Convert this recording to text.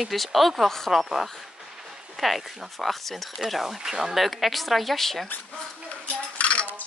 Ik dus ook wel grappig. Kijk, dan voor €28 heb je wel een leuk extra jasje.